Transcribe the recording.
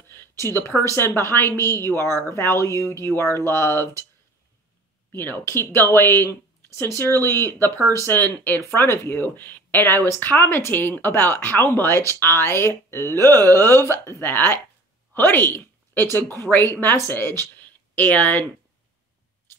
To the person behind me, you are valued, you are loved. You know, keep going. Sincerely, the person in front of you. And I was commenting about how much I love that hoodie. It's a great message. And